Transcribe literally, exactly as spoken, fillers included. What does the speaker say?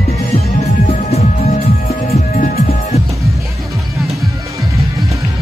(no speech)